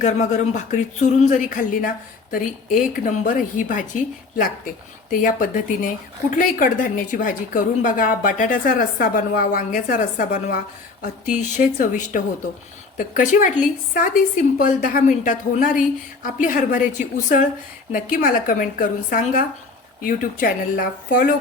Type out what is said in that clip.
गरमागरम भाकरी चुरून जरी खाल्ली ना तरी एक नंबर ही भाजी लागते. ते या पद्धतीने कुठल्याही कडधान्याची भाजी करून बघा. बटाट्याचा रस्सा बनवा, वांग्याचा रस्सा बनवा, अतिशय चविष्ट होतो. तर कशी वाटली साधी सिंपल 10 मिनिटात होणारी आपली हरभऱ्याची उसळ? नक्की मला कमेंट करून सांगा. यूट्यूब चॅनलला फॉलो.